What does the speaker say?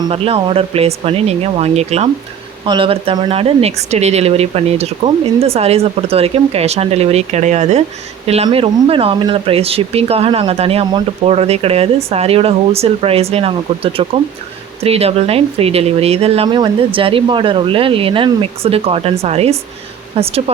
நம்பரில் order place பண்ணி நீங்கள் வாங்கிக்கலாம். All over Tamil Nadu next day delivery பண்ணிகிட்டு இருக்கோம். இந்த சாரீஸை பொறுத்த வரைக்கும் cash on delivery கிடையாது. எல்லாமே ரொம்ப நாமினல் ப்ரைஸ். ஷிப்பிங்காக நாங்கள் தனியாக அமௌண்ட்டு போடுறதே கிடையாது. சாரியோட ஹோல்சேல் ப்ரைஸ்லேயே நாங்கள் கொடுத்துட்ருக்கோம். 399 free delivery. இது எல்லாமே வந்து ஜரி பார்டர் உள்ள linen mixed cotton sarees. First.